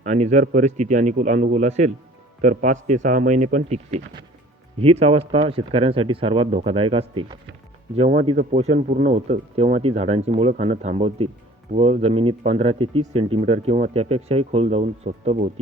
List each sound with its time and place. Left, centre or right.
0.0 s speech: right